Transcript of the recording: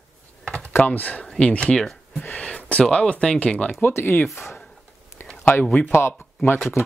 comes in here. So I was thinking, like, what if I whip up microcontroller